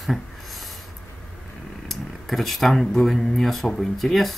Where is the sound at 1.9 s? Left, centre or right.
Centre.